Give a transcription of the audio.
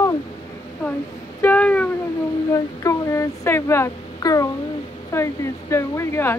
I said I'm going to save that girl. We got.